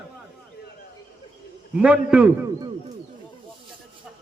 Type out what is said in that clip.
Montu.